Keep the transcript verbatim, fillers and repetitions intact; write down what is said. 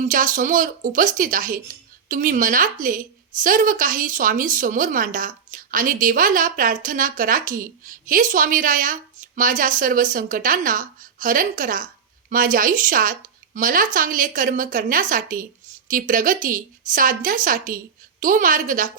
तुमच्या समोर उपस्थित आहेत. तुम्ही मनातले सर्व काही स्वामींसमोर मांडा आणि देवाला प्रार्थना करा की, हे स्वामीराया, माझ्या सर्व संकटांना हरण करा. माझ्या आयुष्यात मला चांगले कर्म करण्यासाठी, ती प्रगती साधण्यासाठी तो मार्ग दाखवा.